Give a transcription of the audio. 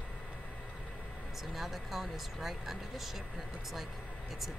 So now the cone is right under the ship and it looks like it's